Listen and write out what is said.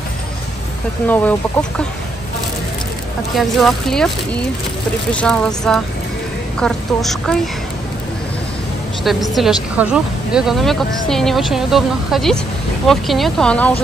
Это новая упаковка. Так, я взяла хлеб и прибежала за картошкой. Что я без тележки хожу, бегаю, но мне как-то с ней не очень удобно ходить. Вовки нету, она уже